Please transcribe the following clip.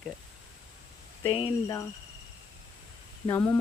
தேன் தான். நம்ம.